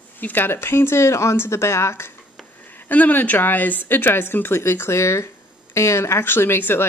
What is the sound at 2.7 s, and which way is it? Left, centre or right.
Speech, left.